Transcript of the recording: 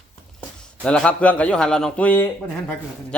นั่นแหละครับเครื่องกับยุหันละน้องตุ้ย บ่ได้หั่นผักอยู่ตัวนี้